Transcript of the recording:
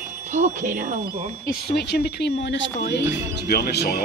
Fucking hell. It's switching between -5. To be honest, I